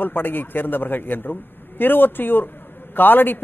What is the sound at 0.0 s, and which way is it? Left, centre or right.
A man's voice, left.